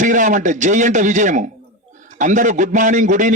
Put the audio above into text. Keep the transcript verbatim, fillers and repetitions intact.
శ్రీరామ్ అంటే జై అంటే విజయము. అందరూ good morning, good evening.